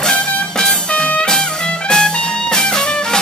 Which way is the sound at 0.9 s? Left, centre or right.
Left.